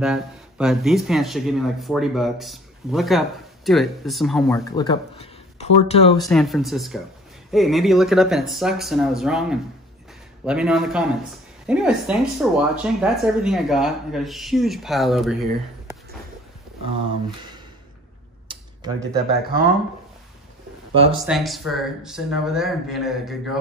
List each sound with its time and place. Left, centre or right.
0.0 s speech: centre
4.6 s speech: centre
6.2 s speech: centre
18.5 s a sound: centre
20.9 s speech: right
21.3 s speech: centre